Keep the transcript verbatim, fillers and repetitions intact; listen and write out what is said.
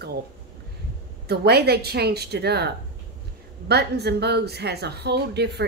The way they changed it up, Buttons and Bows has a whole different